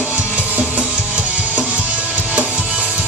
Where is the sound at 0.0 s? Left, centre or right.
Right.